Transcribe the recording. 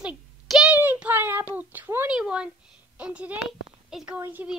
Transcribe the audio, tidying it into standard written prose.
The Gaming Pineapple 21, and today is going to be